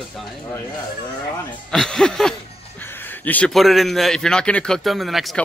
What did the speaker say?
Oh yeah, they're on it. You should put it in the, if you're not going to cook them in the next couple.